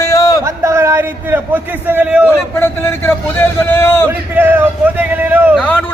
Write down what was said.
பந்தகராயிருக்கிற பொக்கிஷங்களையும், ஒளிப்பிடத்தில் இருக்கிற புதையல்களையும், ஒளிப்பில போதைகளிலும் நான்.